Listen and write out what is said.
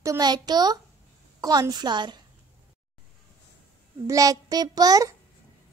Tomato, cornflour, black pepper.